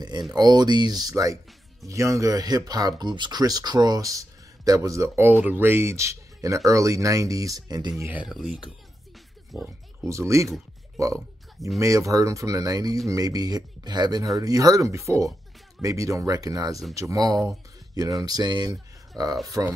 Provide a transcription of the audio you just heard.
And all these like younger hip hop groups, Kris Kross, that was all the rage in the early 90s. And then you had Illegal. Well, who's Illegal? Well, you may have heard him from the 90s, maybe haven't heard him. You heard him before. Maybe you don't recognize him. Jamal, you know what I'm saying? From